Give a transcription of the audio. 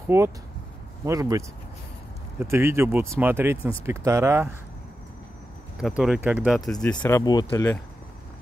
Вход. Может быть, это видео будут смотреть инспектора, которые когда-то здесь работали.